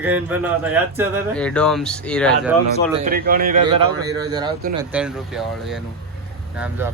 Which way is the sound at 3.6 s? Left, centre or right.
Centre.